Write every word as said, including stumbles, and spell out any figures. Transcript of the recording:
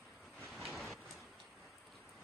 (no speech)